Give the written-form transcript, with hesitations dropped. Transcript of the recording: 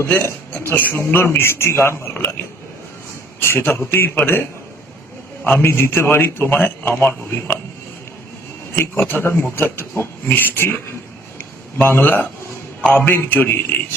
একটা সুন্দর মিষ্টি গান ভালো লাগে, সেটা হতেই পারে আমি দিতে পারি তোমায় আমার অভিমান। এই কথাটার মধ্যে একটা খুব মিষ্টি বাংলা আবেগ জড়িয়ে রয়েছে।